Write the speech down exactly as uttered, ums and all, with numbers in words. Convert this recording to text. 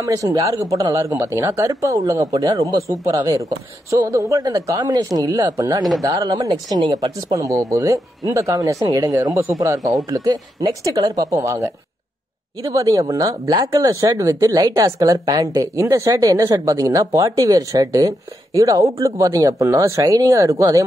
Combination யாருக்கு போட்டால் நல்லா இருக்கும் பார்த்தீங்கன்னா கருப்பா உள்ளவங்க போட்டீங்கன்னா ரொம்ப சூப்பராகவே இருக்கும். ஸோ வந்து உங்கள்ட்ட இந்த காம்பினேஷன் இல்லை அப்படின்னா நீங்கள் தாராளமாக நெக்ஸ்ட் நீங்கள் பர்ச்சேஸ் பண்ணும் போகும்போது இந்த காம்பினேஷன் எடுங்க, ரொம்ப சூப்பராக இருக்கும் outlook. Next colour பார்ப்போம் வாங்க. இது பார்த்தீங்க அப்படின்னா Black colour shirt with light ash colour pant. இந்த ஷர்ட் என்ன ஷர்ட் பார்த்தீங்கன்னா party wear shirt. இதோட அவுட்லுக் பார்த்தீங்க அப்படின்னா ஷைனிங்காக இருக்கும். அதே.